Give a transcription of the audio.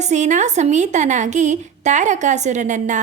ಸೇನಾ ಸಮೇತನಾಗಿ ತಾರಕಾಸುರನನ್ನ.